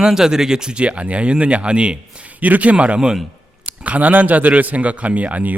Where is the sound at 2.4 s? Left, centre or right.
Right.